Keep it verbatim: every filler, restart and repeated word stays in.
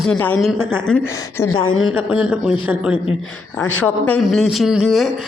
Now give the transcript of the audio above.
যে ডাইনিংটা থাকে, সেই ডাইনিংটা পর্যন্ত পরিষ্কার করেছি। আর সবটাই ব্লিচিং দিয়ে।